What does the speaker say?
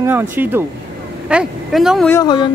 刚7度，哎，园中府又和园。